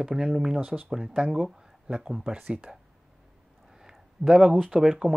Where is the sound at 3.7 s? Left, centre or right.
Centre.